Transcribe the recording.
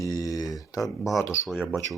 І та багато що я бачу.